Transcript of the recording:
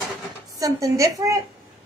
Something different.